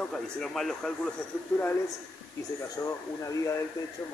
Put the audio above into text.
Hicieron mal los cálculos estructurales y se cayó una viga del techo.